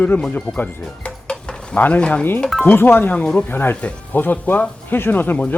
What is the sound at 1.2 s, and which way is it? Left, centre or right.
Stir, centre.